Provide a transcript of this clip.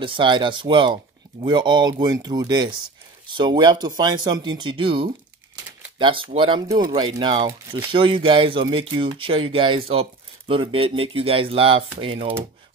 Side as well. We're all going through this. So we have to find something to do. That's what I'm doing right now, to show you guys or make you cheer you guys up a little bit, make you guys laugh, you know.